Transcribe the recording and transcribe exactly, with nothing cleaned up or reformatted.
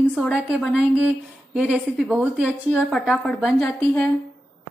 Soda के बनाएंगे। ये रेसिपी बहुत ही अच्छी और फटाफट बन जाती है।